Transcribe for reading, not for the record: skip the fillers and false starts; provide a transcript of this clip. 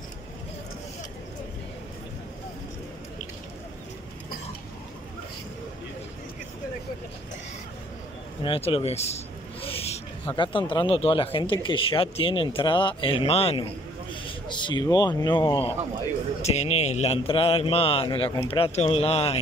Mirá esto lo que es. Acá está entrando toda la gente que ya tiene entrada en mano. Si vos no tenés la entrada en mano, la compraste online.